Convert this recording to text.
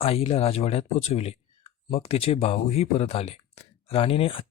आईला राजवाड्यात पोचविले. मग तिचे भाऊही परत आले. राणीने.